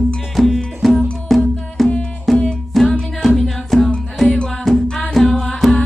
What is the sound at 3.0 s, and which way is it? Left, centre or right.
Music, centre.